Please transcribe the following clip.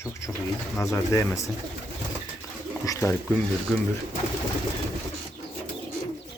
Çok çok iyi. Nazar değmesin. Kuşlar gümbür gümbür.